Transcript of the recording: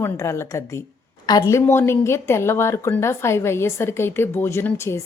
ఉండ్రాళ్ళ తద్ది. Early మార్నింగే తెల్లవారకుండా 5 అయ్యేసరికి అయితే భోజనం చేసి.